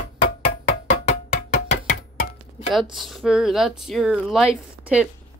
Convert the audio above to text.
That's your life tip.